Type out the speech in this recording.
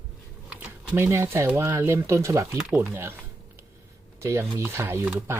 ไม่แน่ใจว่าเล่มต้นฉบับญี่ปุ่นเนี่ย จะยังมีขายอยู่หรือเปล่า